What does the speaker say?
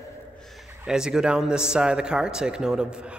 As you go down this side of the car, take note of